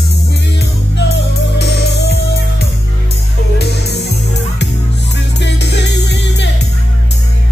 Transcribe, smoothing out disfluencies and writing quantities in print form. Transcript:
Will know. Oh, since the day we met.